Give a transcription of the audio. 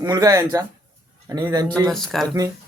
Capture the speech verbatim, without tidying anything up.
मुलगा आहे यांचा आणि त्यांची नमस्कार. पत्नी.